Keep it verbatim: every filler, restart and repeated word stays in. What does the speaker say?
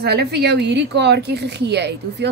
As hulle vir jou hierdie kaartjie gegee het, hoeveel